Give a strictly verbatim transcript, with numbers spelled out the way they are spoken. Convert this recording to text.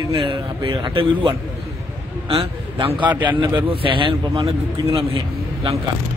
ඉන්න අපේ රට විරුවන්. ඈ ලංකාවට යන්න බැරුව සෑහෙන ප්‍රමාණයක් දුක් විඳිනවා මෙහෙ ලංකාවේ.